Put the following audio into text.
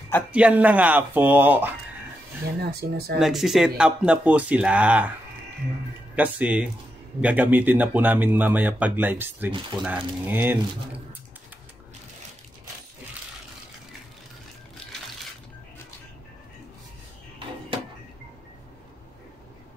At yan na nga po. Yan na, sinasabi. Nagsiset up na po sila. Kasi gagamitin na po namin mamaya pag live stream po namin.